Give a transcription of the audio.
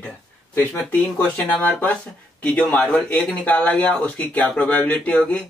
तो इसमें तीन क्वेश्चन है हमारे पास कि जो मार्बल एक निकाला गया उसकी क्या प्रोबेबिलिटी होगी।